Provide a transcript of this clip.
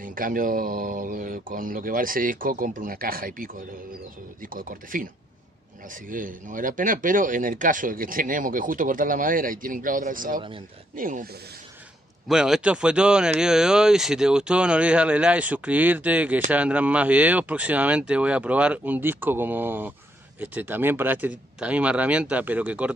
En cambio, con lo que vale ese disco, compro una caja y pico de los discos de corte fino. Así que no vale la pena, pero en el caso de que tenemos que justo cortar la madera y tiene un clavo atravesado, ningún problema. Bueno, esto fue todo en el video de hoy. Si te gustó, no olvides darle like, suscribirte, que ya vendrán más videos. Próximamente voy a probar un disco como este también para esta misma herramienta, pero que corta.